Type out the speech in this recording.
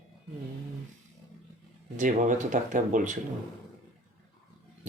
যেভাবে তো ডাক্তার বলছিল।